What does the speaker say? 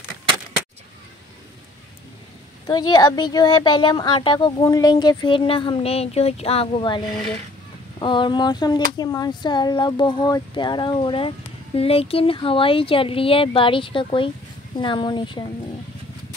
तो जी अभी जो है पहले हम आटा को गूंद लेंगे, फिर ना हमने जो है आग उबालेंगे। और मौसम देखिए माशाअल्लाह बहुत प्यारा हो रहा है, लेकिन हवाई चल रही है, बारिश का कोई नामो निशान नहीं है।